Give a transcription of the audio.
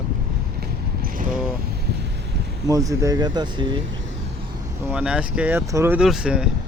তো মসজিদে গেতাছি। তো মানে আজকে এত রোদ উঠছে।